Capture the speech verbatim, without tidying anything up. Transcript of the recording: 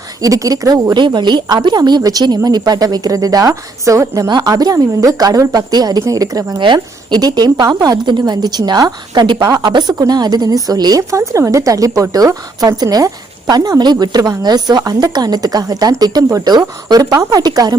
இதுக்கு இருக்கிற ஒரே வழி அபிராமியை வச்சு நம்ம நிப்பாட்ட வைக்கிறது தான். ஸோ நம்ம அபிராமி வந்து கடவுள் பக்தி அதிகம் இருக்கிறவங்க. இதே டைம் பாம்பு அதுன்னு வந்துச்சுன்னா கண்டிப்பா அபசகுணம் அதுன்னு சொல்லி ஃபங்க்ஷனை வந்து தள்ளி போட்டு ஃபங்க்ஷனை பண்ணாமலே விட்டுருவாங்க. ஸோ அந்த காரணத்துக்காகத்தான் திட்டம் போட்டு ஒரு பாப்பாட்டிக்கார.